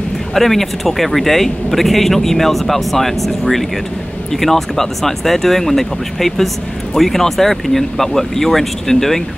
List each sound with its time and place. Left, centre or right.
0.3 s speech: centre